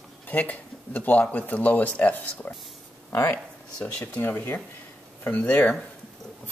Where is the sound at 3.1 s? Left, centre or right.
Left.